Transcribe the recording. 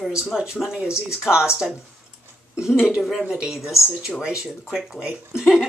For as much money as these cost, I need to remedy this situation quickly.